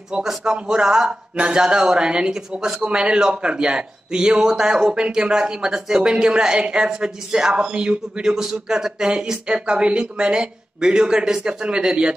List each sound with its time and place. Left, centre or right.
0.1 s speech: centre